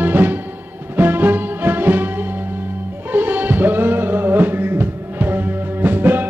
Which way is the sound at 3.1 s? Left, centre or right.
Right.